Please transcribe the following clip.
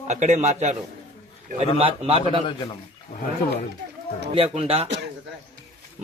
అక్కడే మార్చారు. అది మార్చడం లేకుండా.